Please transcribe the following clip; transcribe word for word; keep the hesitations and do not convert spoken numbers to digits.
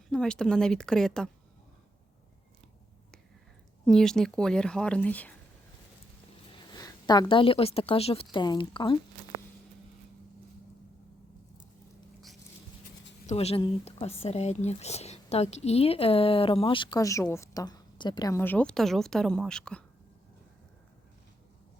Ну, бачите, вона не відкрита. Ніжний колір гарний. Так, далі ось така жовтенька. Тоже така середня. Так, і е, ромашка жовта. Це прямо жовта-жовта ромашка.